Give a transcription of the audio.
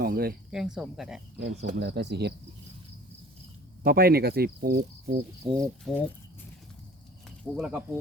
น้องเอ้ย แกงส้มก็ได้ แกงส้มแล้วแต่สิเฮ็ด ต่อไปนี่ก็สิปลูก ปลูก ปลูก ปลูก ปลูกแล้วก็ปลูก